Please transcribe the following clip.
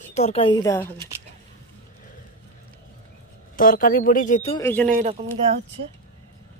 তরকারি দেওয়া হবে। তরকারি বড়ি যেহেতু, এই জন্য এরকম দেওয়া হচ্ছে।